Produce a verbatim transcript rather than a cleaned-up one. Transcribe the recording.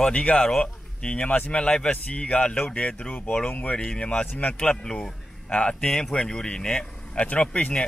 အဓိကကတော့ဒီမြန်မာစီမန် Live C ကလုတ်တယ်သူတို့ဘောလုံးပွဲတွေမြန်မာစီမန် Club လို့အတင်းအဖွဲ့မျိုးတွေနဲ့အဲကျွန်တော် page နဲ့။